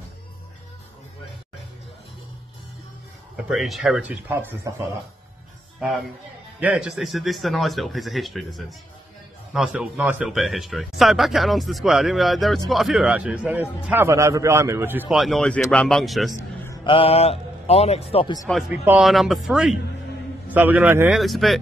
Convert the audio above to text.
The British heritage pubs and stuff like that. Yeah, just this is a nice little piece of history, this is. Nice little bit of history. So back out and onto the square, I didn't realise there is quite a few here actually. So there's the tavern over behind me, which is quite noisy and rambunctious. Our next stop is supposed to be bar number 3. So we're going to head here. It looks a bit